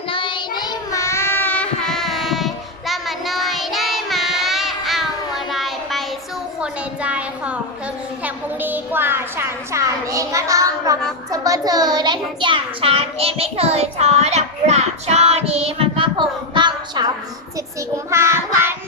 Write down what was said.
หน่อยได้ไหม ละมาหน่อยได้ไหม เอาอะไรไปสู้คนในใจของเธอ แถมคงดีกว่าฉันฉันเองก็ต้องรอเธอเพื่อเธอได้ทุกอย่างฉันเองไม่เคยท้อดอกกุหลาบช่อนี้มันก็คงต้องเฉา14 กุมภาพันธ์